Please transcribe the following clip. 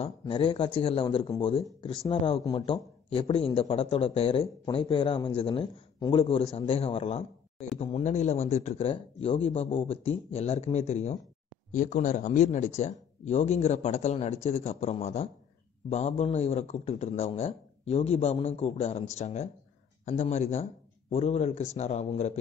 நிறைய காட்சிகளில் வந்திருக்கும் போது கிருஷ்ணராவுக்கு மட்டும் எப்படி இந்த படத்தோட பெயர் புனைப்பெயராக அமைஞ்சதுன்னு உங்களுக்கு ஒரு சந்தேகம் வரலாம். இப்போ முன்னணியில் வந்துட்டு இருக்கிற யோகி பாபுவை பற்றி எல்லாருக்குமே தெரியும். இயக்குனர் அமீர் நடித்த யோகிங்கிற படத்தில் நடித்ததுக்கு அப்புறமா தான் பாபுன்னு இவரை கூப்பிட்டுக்கிட்டு இருந்தவங்க யோகி பாபுன்னு கூப்பிட ஆரம்பிச்சிட்டாங்க. அந்த மாதிரி தான் ஒரு விரல் கிருஷ்ணராவுங்கிற.